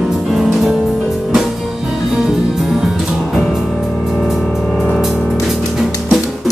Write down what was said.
(no speech)